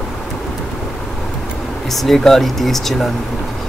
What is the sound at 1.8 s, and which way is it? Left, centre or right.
Speech, centre.